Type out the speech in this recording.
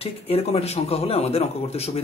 ঠিক এরকম একটা সংখ্যা হলে আমাদের অঙ্ক করতে সুবিধা।